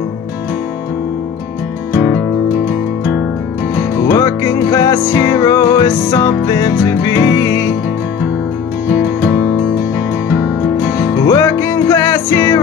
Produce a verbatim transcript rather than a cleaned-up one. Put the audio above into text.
A working class hero is something to be. A working class hero.